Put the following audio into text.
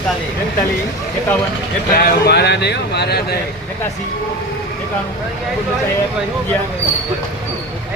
41, 51, મારા નહીં હો, મારા નહીં. 81, 91, 49, 11.